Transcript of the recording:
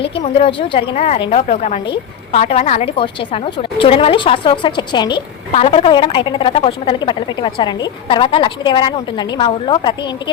పెళ్లికి ముందు రోజు జరిగిన రెండవ ప్రోగ్రామ్ అండి. Part 1 already post చేశాను, చూడని వాళ్ళు షార్ట్స్ ఒకసారి చెక్ చేయండి. పాలపొరక వేయడం అయిపోయిన తర్వాత పోచమ్మ తల్లికి బట్టలు పెట్టి వచ్చారండి. తర్వాత లక్ష్మీదేవరాని ఉంటుందండి. మా ఊర్లో ప్రతి ఇంటికి.